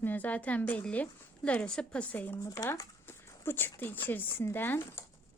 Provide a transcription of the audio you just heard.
Zaten belli. La Roche-Posay'ın bu da. Bu çıktı içerisinden.